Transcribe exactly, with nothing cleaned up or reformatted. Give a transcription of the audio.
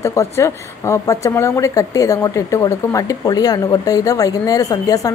കുറച്ച് പച്ചമുളകും കൂടി കട്ട് ചെയ്ത് അങ്ങോട്ട് ഇട്ട് കൊടുക്കും. അടിപൊളിയാണ് കേട്ടോ ഇത്. വൈകുന്നേരം സന്ധ്യാസമയം.